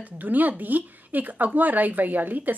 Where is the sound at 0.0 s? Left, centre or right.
Right.